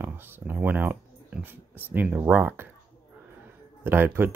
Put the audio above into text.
House, and I went out and seen the rock that I had put.